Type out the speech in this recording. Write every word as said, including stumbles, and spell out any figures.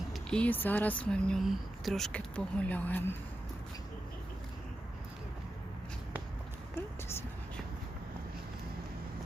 І зараз ми в ньому трошки погуляємо.